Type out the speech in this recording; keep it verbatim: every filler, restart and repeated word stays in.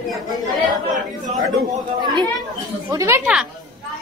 उठ बैठा।